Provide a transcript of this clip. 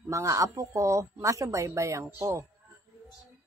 Mga apo ko, masubaybayan ko.